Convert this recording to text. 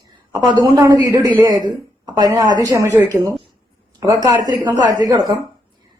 അപ്പൊ അതുകൊണ്ടാണ് video delay ആയത്. അപ്പൊ അതിന് ആദ്യം ക്ഷമ ചോദിക്കുന്നു. അപ്പൊ നമുക്ക് കാര്യത്തിലേക്ക് കടക്കാം.